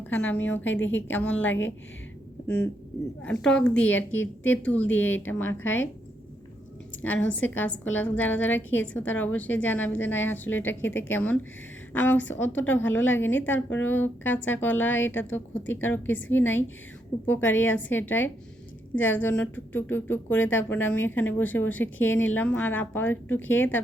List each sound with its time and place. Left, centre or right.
0.0 s a woman's voice: centre
0.6 s a woman's voice: left
1.1 s a woman's voice: centre
3.2 s a woman's voice: centre
7.3 s a woman's voice: centre
12.8 s a woman's voice: left
13.1 s a woman's voice: centre